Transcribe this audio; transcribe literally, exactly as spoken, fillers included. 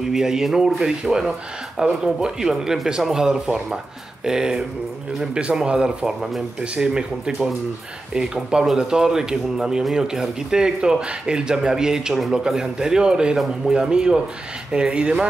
Vivía ahí en Urca, y dije, bueno, a ver cómo puedo. Y bueno, le empezamos a dar forma. Eh, le empezamos a dar forma. Me empecé, me junté con, eh, con Pablo de la Torre, que es un amigo mío que es arquitecto. Él ya me había hecho los locales anteriores, éramos muy amigos eh, y demás.